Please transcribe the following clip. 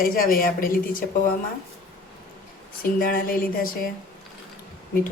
Size આવે એ આપણે લીધી છે પૌવામાં. સિંગદાણા લઈ લીધા છે, મીઠું.